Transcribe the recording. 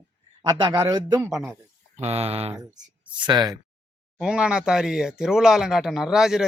அதான், வேற எதுவும் பண்ணாது. சரி. பூங்கானத்தாரிய திருவிழாலங்காட்ட நடராஜர்.